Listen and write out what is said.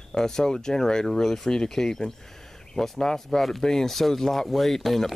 solar generator really for you to keep. And what's nice about it being so lightweight and